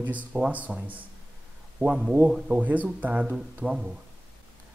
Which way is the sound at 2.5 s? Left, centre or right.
Right.